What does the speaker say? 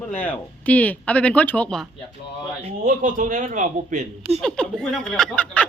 แล้ว ที่เอาไปเป็นโค้ชชกบ่ เรียบร้อย โอ้ยโคตรไหนมันว่าบ่เป็น บ่คุยนำกันแล้วเนาะ